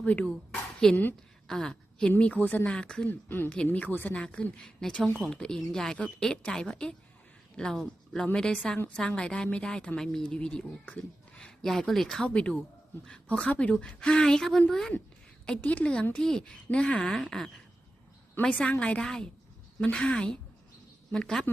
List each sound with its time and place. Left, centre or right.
0.0 s a woman's voice: centre
0.8 s speech: centre
3.2 s a woman's voice: left; by 14.9 s centre
15.4 s speech: centre